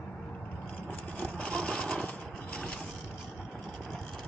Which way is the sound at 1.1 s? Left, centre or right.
Left.